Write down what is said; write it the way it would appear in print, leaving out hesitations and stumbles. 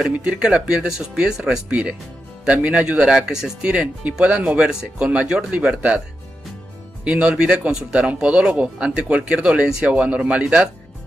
Permitir que la piel de sus pies respire. También ayudará a que se estiren y puedan moverse con mayor libertad. Y no olvide consultar a un podólogo ante cualquier dolencia o anormalidad.